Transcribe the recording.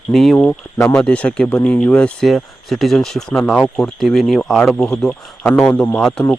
ನೀವು ನಮ್ಮ ದೇಶಕ್ಕೆ ಬನ್ನಿ, USA ಸಿಟಿಜನ್ಶಿಪ್ನ ನಾವು ಕೊಡ್ತೀವಿ, ನೀವು ಆಡಬಹುದು ಅನ್ನೋ ಒಂದು ಮಾತನ್ನು.